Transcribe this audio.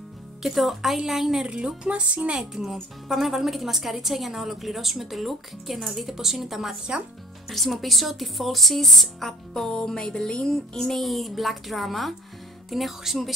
Και το eyeliner look μας είναι έτοιμο. Πάμε να βάλουμε και τη μασκαρίτσα για να ολοκληρώσουμε το look και να δείτε πώς είναι τα μάτια. Θα χρησιμοποιήσω τη Falsies από Maybelline, είναι η Black Drama. Την έχω χρησιμοποιήσει.